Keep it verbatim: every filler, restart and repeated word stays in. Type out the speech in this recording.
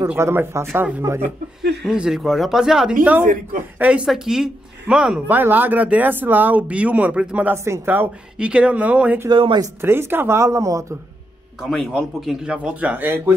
Quadra mais fácil, Ave Maria. Misericórdia. Rapaziada, então Misericórdia. É isso aqui. Mano, vai lá, agradece lá o Bill, mano, pra ele te mandar a central. E querendo ou não, a gente ganhou mais três cavalos na moto. Calma aí, enrola um pouquinho que já volto já. É coisa.